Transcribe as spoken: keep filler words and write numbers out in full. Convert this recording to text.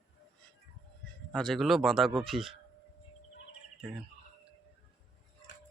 আর এগুলো বাঁধাকপি, দেখেন।